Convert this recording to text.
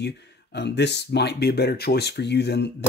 This might be a better choice for you than